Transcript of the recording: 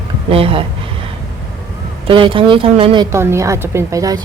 นะคะ แต่ในทั้งนี้ทั้งนั้นในตอนนี้อาจจะเป็นไปได้